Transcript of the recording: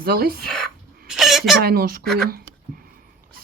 Зались, сідай ножкою.